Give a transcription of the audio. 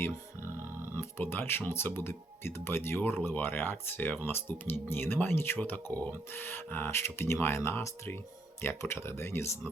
В подальшому це буде підбадьорлива реакція в наступні дні. Немає нічого такого, що піднімає настрій, як почати день із.